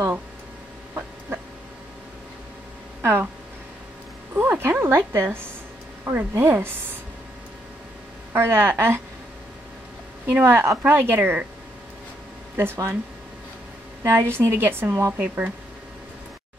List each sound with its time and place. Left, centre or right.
3.0 s speech: right
4.4 s a woman's voice: right
8.3 s a woman's voice: right
10.4 s a woman's voice: right
12.5 s a woman's voice: right
14.0 s a woman's voice: right
15.1 s a woman's voice: centre